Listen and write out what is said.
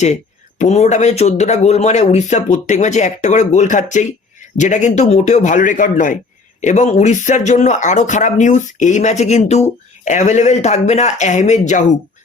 15টা ম্যাচে 14টা গোল মানে উড়িষ্যা প্রত্যেক ম্যাচে একটা করে গোল খাচ্ছেই, যেটা কিন্তু মোটেও ভালো রেকর্ড নয়। এবং উড়িষ্যার জন্য আরও খারাপ নিউজ, এই ম্যাচে কিন্তু অ্যাভেলেবেল থাকবে না আহমেদ জাহু।